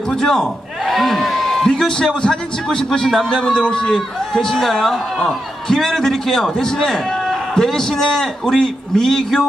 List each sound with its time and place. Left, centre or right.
0.2 s a man's voice: centre
3.4 s speech: centre